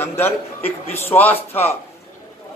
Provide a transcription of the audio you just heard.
अंदर एक विश्वास था।